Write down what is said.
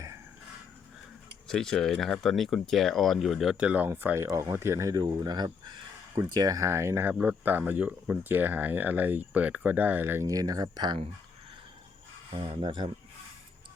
เฉยๆนะครับ ตอนนี้กุญแจ on อยู่เดี๋ยวจะลองไฟออกหัวเทียนให้ดูนะครับ กุญแจหายนะครับรถตามอายุกุญแจหายอะไรเปิดก็ได้อะไรอย่างเงี้ยนะครับ พัง นะครับ